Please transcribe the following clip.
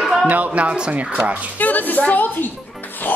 Nope, now it's on your crotch. Ew, this is salty.